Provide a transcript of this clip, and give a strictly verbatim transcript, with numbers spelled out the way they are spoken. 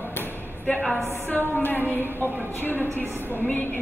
There are so many opportunities for me.